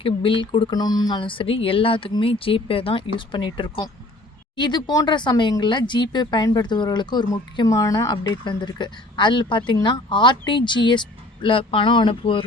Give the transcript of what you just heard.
Bill கொடுக்கணுன்னாலும் சரி, எல்லாத்துக்குமே GPay தான் யூஸ் பண்ணிகிட்ருக்கோம். இது போன்ற சமயங்களில் ஜிபே பயன்படுத்துபவர்களுக்கு ஒரு முக்கியமான அப்டேட் வந்திருக்கு. அதில் பார்த்திங்கன்னா, ஆர்டிஜிஎஸ்ல பணம் அனுப்புபவர்கள்.